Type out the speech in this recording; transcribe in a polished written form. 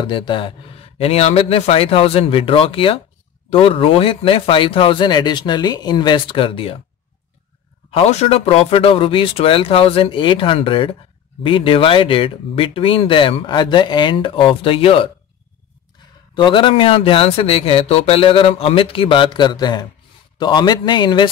देता है। यानी अमित ने 5,000 विड्रॉ किया तो रोहित ने 5,000 एडिशनली इन्वेस्ट कर दिया। How should a profit of rupees 12,800 be divided between them at the end of the year? तो अगर हम यहाँ ध्यान से देखें तो पहले अगर हम अमित की बात करते हैं तो अमित ने इन्वेस्ट